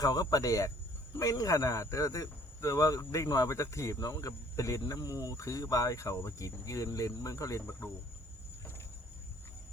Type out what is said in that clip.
ข้าวกับปลาแดกเหม็นขนาด แต่ว่าเด็กน้อยไปจักถีบเนาะ มันก็ไปเล่นนำหมู่ ถือบายข้าวมากิน ยืนเล่นเบิ่งเขาเล่นบักโด